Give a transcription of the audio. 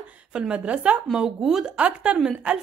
في المدرسة موجود أكتر من.